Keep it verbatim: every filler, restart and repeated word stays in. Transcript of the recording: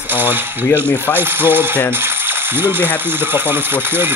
On Realme five Pro, then you will be happy with the performance for sure.